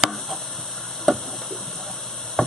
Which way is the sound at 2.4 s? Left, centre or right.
Centre.